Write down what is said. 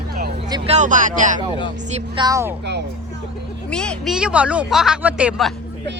19 บาทจ้ะ19มีอยู่บ่ลูกพ่อฮักมาเต็มอ่ะ